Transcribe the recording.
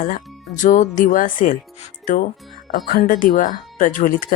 जो दिवा असेल तो अखंड दिवा प्रज्वलित.